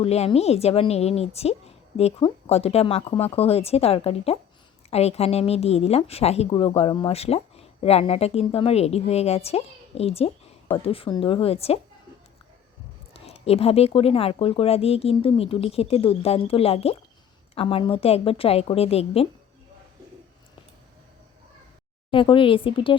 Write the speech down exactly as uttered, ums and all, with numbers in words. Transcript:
তুলে আমি এই যে আবার নেড়ে নিচ্ছি। দেখুন কতটা মাখো মাখো হয়েছে তরকারিটা। আর এখানে আমি দিয়ে দিলাম শাহি গুঁড়ো গরম মশলা। রান্নাটা কিন্তু আমার রেডি হয়ে গেছে। এই যে কত সুন্দর হয়েছে। এভাবে করে নারকোল কোড়া দিয়ে কিন্তু মিটুলি খেতে দুর্দান্ত লাগে। আমার মতো একবার ট্রাই করে দেখবেন। আশা করি রেসিপিটা।